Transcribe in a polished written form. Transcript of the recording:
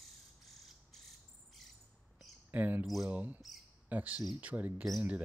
And we'll actually try to get into